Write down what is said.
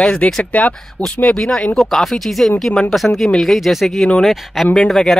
Guys देख सकते हैं आप, उसमें भी ना इनको काफ़ी चीज़ें इनकी मनपसंद की मिल गई, जैसे कि इन्होंने एम्बिएंट वगैरह।